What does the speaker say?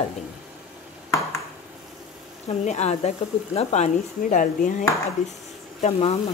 डाल देंगे। हमने आधा कप उतना पानी इसमें डाल दिया है। अब इस तमाम।